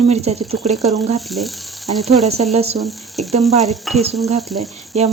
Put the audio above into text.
मिरच्याचे तुकडे करून घातले आणि थोडंसं लसूण एकदम बारीक ठेसून घातले. या.